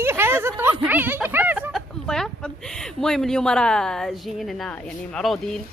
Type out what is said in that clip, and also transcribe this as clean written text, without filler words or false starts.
اي حاجة توقعي اي حاجة، الله يحفظ. المهم اليوم راه جايين هنا يعني معروضين.